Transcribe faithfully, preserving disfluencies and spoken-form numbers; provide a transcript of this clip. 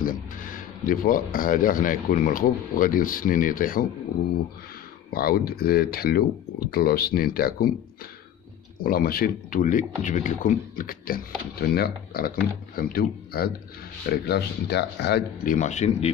Des fois هذا هنا يكون مرخوف وغادي السنين يطيحوا وعاود تحلوا وتطلعوا السنين تاعكم و la machine تولي تجبد لكم الكتان. نتمنى راكم فهمتوا هاد réglage نتاع هاد les machines.